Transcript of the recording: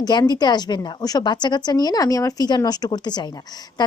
জ্ঞান দিতে আসবেন না। ওসব বাচ্চা কাচ্চা নিয়ে না আমি আমার ফিগার নষ্ট করতে চাই না।